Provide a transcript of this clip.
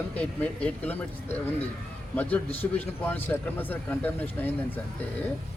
8 kilometres ఉంది. మధ్యలో distribution points ఎక్కడన్నా సరే కంటామినేషన్ అయిందని అంటే.